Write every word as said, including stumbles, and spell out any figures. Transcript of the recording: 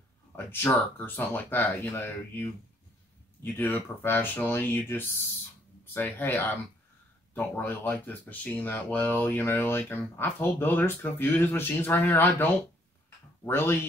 a jerk or something like that. You know, you, you do it professionally. You just say, hey, I'm don't really like this machine that well, you know, like, and I've told Bill there's a few of his machines right here I don't really.